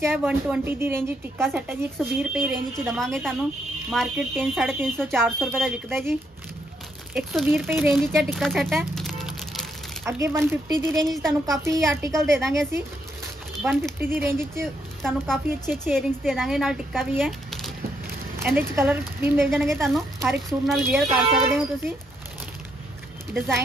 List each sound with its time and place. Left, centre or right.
0.0 s a woman's voice: centre
7.2 s speech: centre
8.1 s a sound: centre
10.0 s a woman's voice: centre
10.9 s speech: centre
11.6 s a woman's voice: centre
12.1 s speech: centre
13.6 s a woman's voice: centre
15.0 s a woman's voice: centre